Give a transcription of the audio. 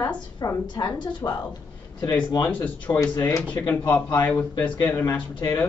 From 10 to 12. Today's lunch is choice A, chicken pot pie with biscuit and mashed potatoes.